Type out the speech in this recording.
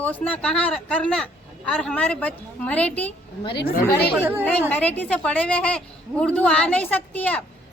घोषणा कहाँ करना? और हमारे बच्चे मराठी नहीं, मराठी से पढ़े हुए हैं, उर्दू आ नहीं सकती अब।